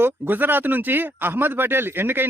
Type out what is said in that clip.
గుజరాత్ నుంచి అహ్మద్ పటేల్ ఎన్నికైన.